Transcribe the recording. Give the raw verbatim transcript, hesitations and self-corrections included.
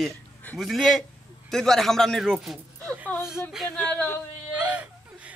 बुझलिए? ताहि दुआरे हमरा नहीं रोकू। हम सब केना रहबै?